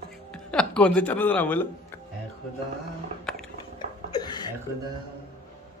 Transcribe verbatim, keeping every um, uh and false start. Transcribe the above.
कौन से चरण जरा बोलो। ऐ खुदा, ऐ खुदा।